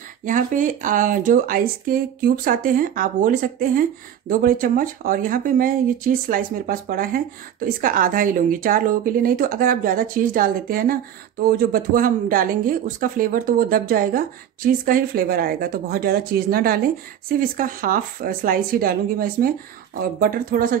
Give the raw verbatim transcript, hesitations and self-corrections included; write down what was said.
यहाँ पे जो आइस के क्यूब्स आते हैं आप वो ले सकते हैं, दो बड़े चम्मच। और यहाँ पे मैं ये चीज़ स्लाइस मेरे पास पड़ा है तो इसका आधा ही लूँगी चार लोगों के लिए। नहीं तो अगर आप ज़्यादा चीज़ डाल देते हैं ना तो जो बथुआ हम डालेंगे उसका फ्लेवर तो वो दब जाएगा, चीज़ का ही फ्लेवर आएगा। तो बहुत ज़्यादा चीज़ ना डालें, सिर्फ इसका हाफ स्लाइस ही डालूंगी मैं इसमें। और बटर थोड़ा सा।